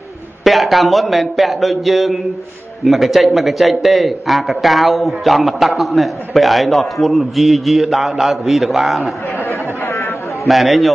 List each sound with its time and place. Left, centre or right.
0.4 s a man's voice: centre
9.4 s chatter: left
10.4 s a man's voice: centre